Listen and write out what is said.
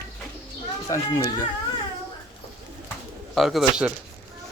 Sen şunu da ye. Arkadaşlar.